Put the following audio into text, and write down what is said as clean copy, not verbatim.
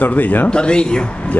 Tordillo, ¿no? Tordillo. Ya.